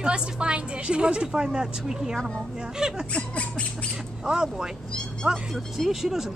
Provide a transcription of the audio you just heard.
She wants to find it. She wants to find that squeaky animal, yeah. Oh boy. Oh, look, see, she doesn't.